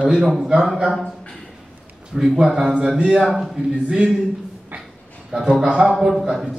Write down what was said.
Wilo Mganga, tulikuwa Tanzania ukimbizini, tukatoka hapo tukapitia.